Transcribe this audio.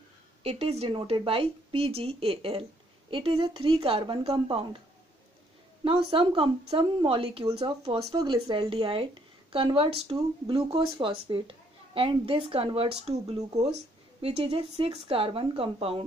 It is denoted by PGAL. It is a 3-carbon compound. Now some molecules of phosphoglyceraldehyde converts to glucose phosphate, and this converts to glucose, which is a 6-carbon compound.